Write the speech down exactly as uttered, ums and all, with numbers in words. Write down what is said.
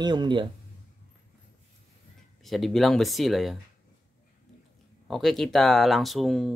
Dia. Bisa dibilang besi lah ya. Oke, kita langsung.